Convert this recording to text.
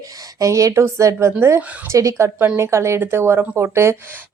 A to Z வந்து செடி cut பண்ணி களை எடுத்து உரம் போட்டு.